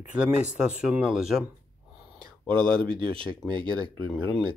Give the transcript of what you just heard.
Ütüleme istasyonunu alacağım. Oraları video çekmeye gerek duymuyorum.